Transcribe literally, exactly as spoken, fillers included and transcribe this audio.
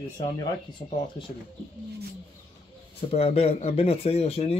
C'est un miracle qu'ils ne sont pas rentrés chez lui. הבן הצעיר השני.